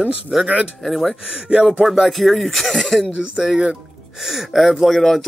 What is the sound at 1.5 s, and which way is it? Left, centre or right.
Speech, right.